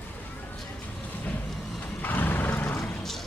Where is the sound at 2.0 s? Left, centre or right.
Left.